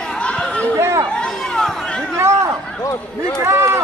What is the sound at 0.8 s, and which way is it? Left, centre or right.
Chatter, right.